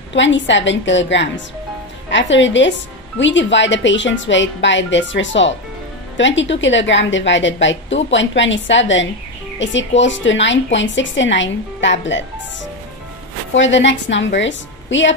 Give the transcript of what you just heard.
27 kilograms. After this, we divide the patient's weight by this result. 22 kilogram divided by 2.27 is equals to 9.69 tablets. For the next numbers, we